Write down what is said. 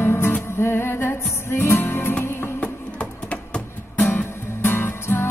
There that's sleeping.